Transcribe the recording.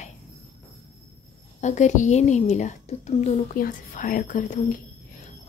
अगर ये नहीं मिला तो तुम दोनों को यहाँ से फायर कर दूंगी।